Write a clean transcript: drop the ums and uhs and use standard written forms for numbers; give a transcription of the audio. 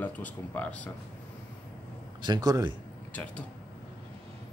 La tua scomparsa. Sei ancora lì? Certo.